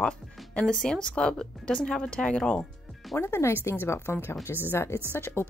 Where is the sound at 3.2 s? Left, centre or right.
Left.